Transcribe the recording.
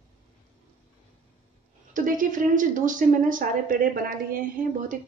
तो देखिए फ्रेंड्स, दूध से मैंने सारे पेड़े बना लिए हैं। बहुत ही